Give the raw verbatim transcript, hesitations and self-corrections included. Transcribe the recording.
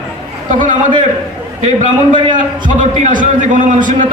তখন আমাদের এই ব্রাহ্মণবাড়িয়া সদর তিন আসনের যে গণমানুষের নেতা।